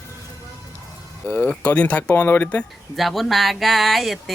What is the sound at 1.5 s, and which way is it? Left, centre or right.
Speech, centre.